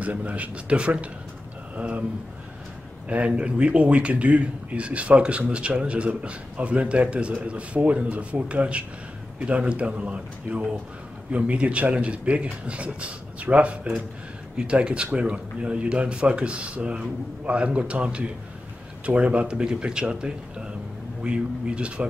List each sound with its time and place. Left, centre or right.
0.0 s speech: right
3.1 s a man's voice: centre